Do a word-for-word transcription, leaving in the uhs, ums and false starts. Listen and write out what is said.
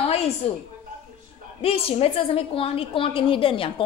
我意思？你想欲做啥物官，你赶紧去认养。